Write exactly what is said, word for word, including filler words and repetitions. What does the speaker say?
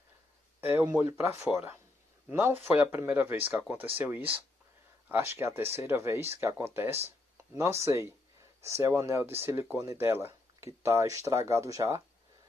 É o molho para fora. Não foi a primeira vez que aconteceu isso. Acho que é a terceira vez que acontece. Não sei se é o anel de silicone dela que tá estragado já.